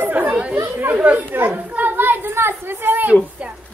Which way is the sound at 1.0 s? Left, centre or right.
Right.